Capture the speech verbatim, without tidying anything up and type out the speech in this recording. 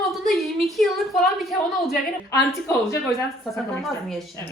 Olduğunda yirmi iki yıllık falan bir keman olacak. Yani antik olacak, o yüzden saklamak istiyorum. Satamaz mı yaşını?